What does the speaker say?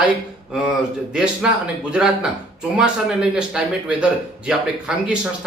એક દેશના અને ગુજરાતના ચોમાસાને લઈને સ્કાયમેટ વેધર જે આપણે ખાનગી સંસ્થા.